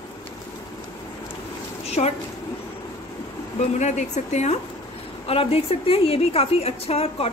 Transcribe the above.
Short Bermuda देख सकते हैं आप। और आप देख सकते हैं ये भी काफ़ी अच्छा।